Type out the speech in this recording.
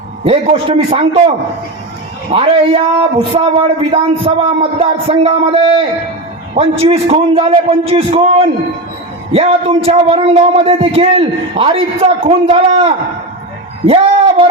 एक गोष्ट मी सांगतो, अरे या भुसावळ विधानसभा मतदारसंघामध्ये 25 खून झाले, 25 खून. या तुमच्या वरणगावमध्ये देखील आरिफचा खून झाला. या.